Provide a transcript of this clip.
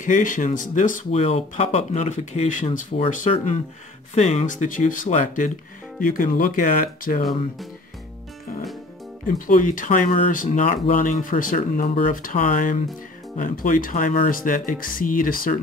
Notifications. This will pop up notifications for certain things that you've selected. You can look at employee timers not running for a certain number of time, employee timers that exceed a certain